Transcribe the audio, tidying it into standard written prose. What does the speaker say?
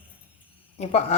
இப்போ.